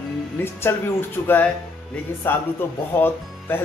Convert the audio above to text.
निश्चल भी उठ चुका है, लेकिन सालू तो बहुत पहले।